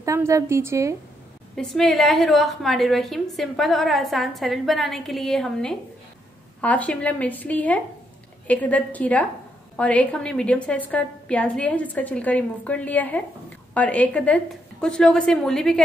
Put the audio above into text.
Thums up दीजिए। बिस्मिल्लाहिर्रहमानिर्रहीम। Simple और आसान सैलड बनाने के लिए हमने हाफ शिमला मिर्च ली है, एक अदद खीरा और एक हमने मीडियम साइज़ का प्याज लिया है जिसका छिलका रिमूव कर लिया है, और एक अदद, कुछ लोग इसे मूली भी।